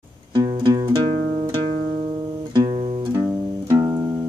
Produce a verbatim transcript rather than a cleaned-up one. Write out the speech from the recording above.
(no speech)